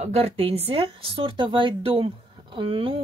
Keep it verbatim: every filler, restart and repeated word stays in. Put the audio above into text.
Гортензия сорта White Dome. Ну,